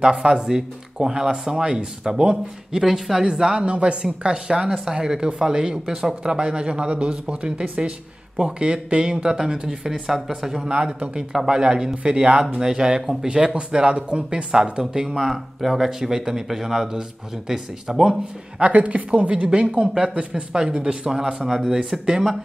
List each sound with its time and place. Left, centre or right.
0.0 s a man's voice: right
2.8 s a man's voice: centre
4.6 s speech: centre
6.2 s a man's voice: right
10.7 s a man's voice: right
18.6 s a man's voice: right; by 21.7 s centre